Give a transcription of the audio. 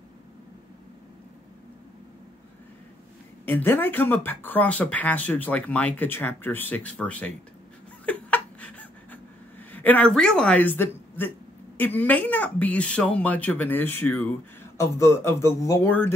And then I come across a passage like Micah chapter 6, verse 8. And I realize that it may not be so much of an issue of the Lord.